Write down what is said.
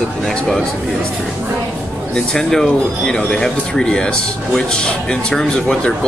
Than Xbox and PS3. Nintendo, you know, they have the 3DS, which in terms of what their